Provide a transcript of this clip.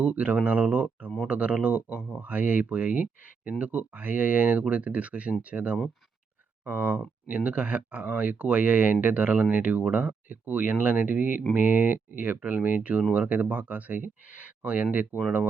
24లో tomato ధరలు high అయిపోయాయి. ఎందుకు హై అయ్యాయి అనేది కూడా అయితే డిస్కషన్ చేద్దాము. ఎందుకు ఎక్కువ అయ్యాయి అంటే ధరలు అనేటివి కూడా ఎక్కువ ఎండలు అనేటివి మే, ఏప్రిల్, మే, జూన్ వరకు అయితే బాగా కాసాయి. ఎండ ఎక్కువ ఉండడం.